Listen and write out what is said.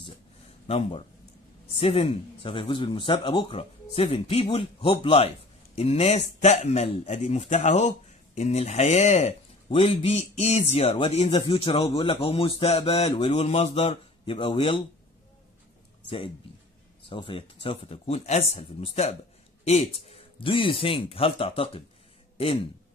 Number 7، سوف يفوز بالمسابقة بكرة. 7، people hope life، الناس تأمل، ادي المفتاح اهو، ان الحياة will be easier، وادي in the future اهو، بيقول لك اهو مستقبل، will والمصدر، يبقى will زائد be، سوف تكون أسهل في المستقبل. 8، do you think، هل تعتقد ان.